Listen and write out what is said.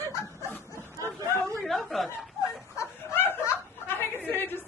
I think it's just.